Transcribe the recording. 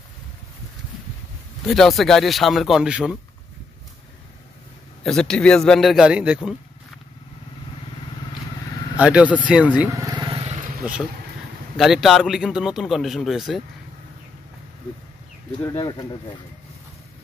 তো এটা হচ্ছে গাড়ির সামনের কন্ডিশন। এটা হচ্ছে টিভিএস ব্র্যান্ডের গাড়ি দেখুন। আর এটা হচ্ছে সিএনজি। দর্শক, গাড়ির টায়ারগুলি কিন্তু নতুন কন্ডিশন রয়েছে। ভিতরে।